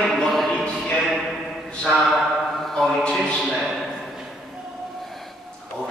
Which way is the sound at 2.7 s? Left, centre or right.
Centre.